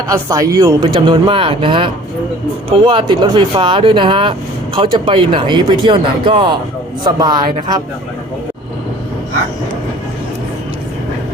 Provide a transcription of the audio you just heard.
อาศัยอยู่เป็นจำนวนมากนะฮะ เพราะว่าติดรถไฟฟ้าด้วยนะฮะ เขาจะไปไหนไปเที่ยวไหนก็สบายนะครับ ฮะ